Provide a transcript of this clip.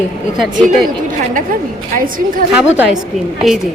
এখানে এটা তুই ঠান্ডা খাবি? আইসক্রিম খাবি? খাবো তো আইসক্রিম, এই যে।